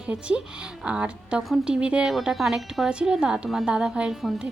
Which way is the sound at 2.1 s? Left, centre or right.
Centre.